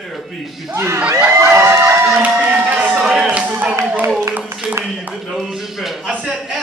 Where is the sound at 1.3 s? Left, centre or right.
Right.